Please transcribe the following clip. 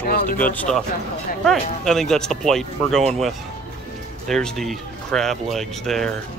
The good stuff. All right, I think that's the plate we're going with. There's the crab legs there.